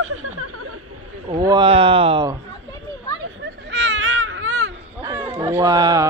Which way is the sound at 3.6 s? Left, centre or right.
Right.